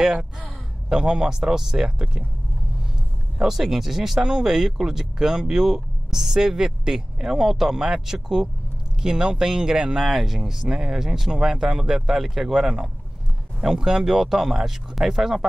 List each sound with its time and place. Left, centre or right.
0.0 s speech: right
1.3 s speech: centre
3.3 s speech: centre
4.2 s speech: right
4.5 s speech: centre
9.9 s speech: centre
12.1 s speech: centre